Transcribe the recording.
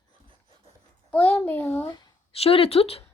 Boyamıyorum. Şöyle tut.